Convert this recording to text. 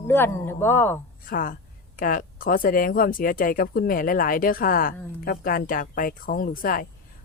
เดือนหรือบ่ ค่ะก็ขอแสดงความเสียใจกับคุณแม่หลายๆเด้อค่ะ กับการจากไปของลูกชาย